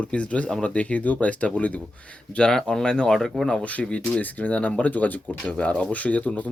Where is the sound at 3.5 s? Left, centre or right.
Left.